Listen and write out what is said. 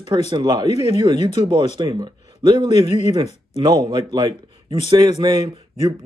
Person live. Even if you're a YouTuber or a streamer, literally, if you even know, like you say his name, you